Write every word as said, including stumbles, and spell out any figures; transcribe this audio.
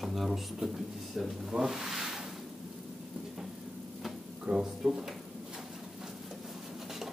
На рост сто пятьдесят два. Галстук.